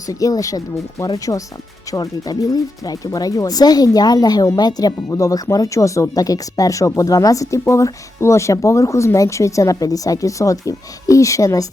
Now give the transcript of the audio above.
Висоті лише двом хмарочосам – чорний та білий в третьому районі. Це геніальна геометрія побудови хмарочосу, так як з першого по 12 поверх площа поверху зменшується на 50% і ще на